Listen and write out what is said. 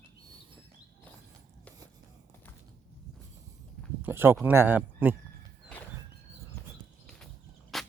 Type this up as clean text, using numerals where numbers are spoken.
ชอบข้างหน้าครับ นี่